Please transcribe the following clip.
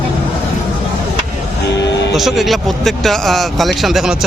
দর্শক, এগুলা প্রত্যেকটা কালেকশন দেখানো হচ্ছে।